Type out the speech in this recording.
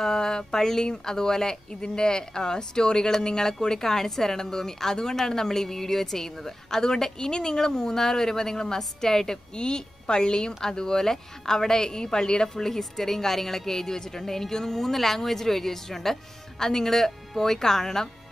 പള്ളിയും അതുപോലെ ഇതിന്റെ സ്റ്റോറികളും നിങ്ങളെ കൂടി കാണിച്ചു തരണം തോന്നി. അതുകൊണ്ടാണ് നമ്മൾ ഈ വീഡിയോ ചെയ്യുന്നത്. അതുകൊണ്ട് ഇനി നിങ്ങൾ മൂന്നാർ വരുമ്പോൾ നിങ്ങൾ മസ്റ്റായിട്ടും ഈ പള്ളിയും അതുപോലെ അവിടെ ഈ പള്ളിയുടെ ഫുള്ള് ഹിസ്റ്ററിയും കാര്യങ്ങളൊക്കെ എഴുതി വെച്ചിട്ടുണ്ട്. എനിക്കൊന്ന് 3 ലാംഗ്വേജിലും എഴുതി വെച്ചിട്ടുണ്ട്. അത് നിങ്ങൾ പോയി കാണണം.